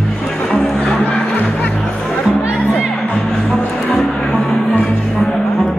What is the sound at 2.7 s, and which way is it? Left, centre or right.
Music, centre.